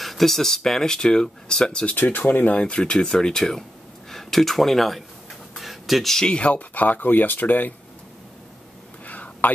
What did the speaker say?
This is Spanish 2, sentences 229 through 232. 229. Did she help Paco yesterday? I